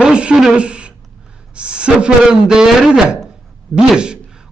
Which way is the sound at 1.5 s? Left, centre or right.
Centre.